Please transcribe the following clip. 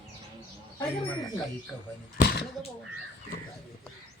मला काही कळवाय नाही. बाबा, काय.